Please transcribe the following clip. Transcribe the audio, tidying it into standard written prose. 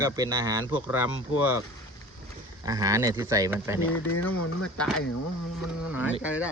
ก็เป็นอาหารพวกรำพวก อาหารเนี่ยที่ใส่มันไปเนี่ย ดีนะมันไม่ตายมันหายใจได้